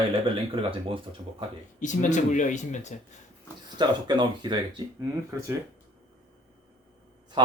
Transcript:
레벨 rank를 가진 몬스터 전부 파괴. 20면체 굴려, 20면체. 숫자가 적게 나오기 기대해야겠지? 그렇지.